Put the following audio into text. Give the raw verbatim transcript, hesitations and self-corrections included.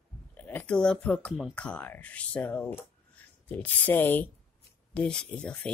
Regular Pokemon card. So you could say this is a fake.